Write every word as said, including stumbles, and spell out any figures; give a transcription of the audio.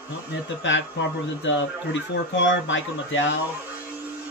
Hit the back bumper of the thirty-four car, Michael Medell.